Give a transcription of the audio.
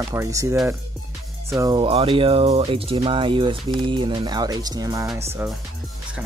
Part, you see that? So audio, HDMI, USB, and then out HDMI. So it's kind